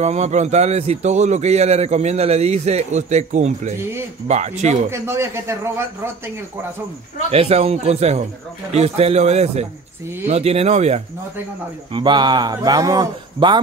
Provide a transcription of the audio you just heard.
Vamos a preguntarle si todo lo que ella le recomienda le dice, usted cumple. Sí. Va, chivo. Y no busques novias que te roten el corazón. Ese es un consejo. ¿Y usted le obedece? Sí. ¿No tiene novia? No tengo novia. Va, vamos.